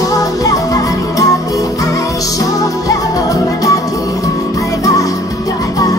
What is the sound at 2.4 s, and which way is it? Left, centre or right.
Music, left.